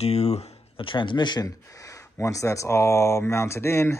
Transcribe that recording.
Do the transmission. Once that's all mounted in,